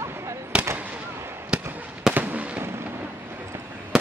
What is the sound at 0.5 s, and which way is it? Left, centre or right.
Fireworks, right.